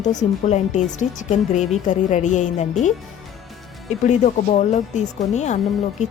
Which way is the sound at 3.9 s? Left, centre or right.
Left.